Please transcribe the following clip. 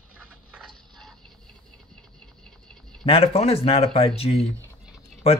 Now the phone is not a 5G, but